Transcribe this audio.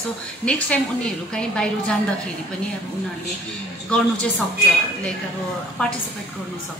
So next time उनीहरू कहीँ बाहिर जाँदाखेरि पनि अब उनीहरूले गर्नु चाहिँ सक्छ, लाइक अब पार्टिसिपेट गर्नु सक्छ।